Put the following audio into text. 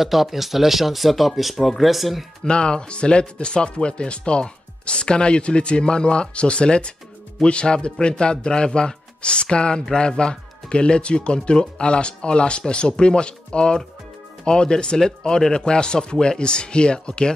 Setup installation setup is progressing. Now select the software to install. Scanner utility manual. So select which have the printer driver, scan driver. Okay, let you control all aspects. So pretty much all the select all the required software is here. Okay.